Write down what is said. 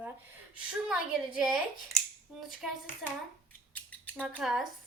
Şunla gelecek. Bunu çıkartırsan makas.